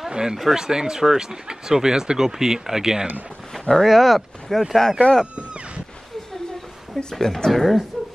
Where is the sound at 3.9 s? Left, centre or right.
Centre.